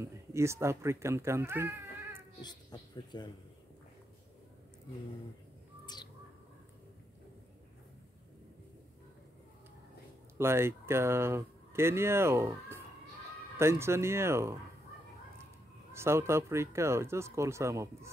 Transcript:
East African country. East African. Like Kenya or Tanzania or South Africa, or just call some of these.